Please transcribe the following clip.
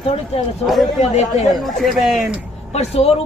थोड़ी 100 रुपया देते हैं. છે બેન. पर 100.